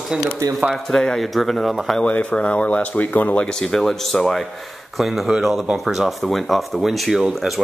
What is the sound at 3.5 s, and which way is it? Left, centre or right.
Speech, centre.